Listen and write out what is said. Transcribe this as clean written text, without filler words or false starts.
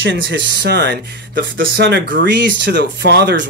His son. The son agrees to the father's